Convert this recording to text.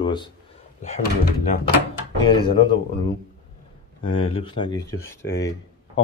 Alhamdulillah. Here is another room. Looks like it's just a.